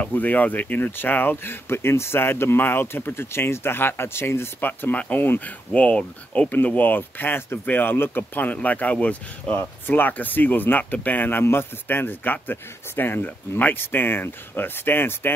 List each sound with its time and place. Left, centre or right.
0.0 s speech: left